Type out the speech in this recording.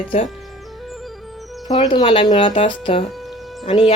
फळ तुम्हाला मिळत असतं. आणि.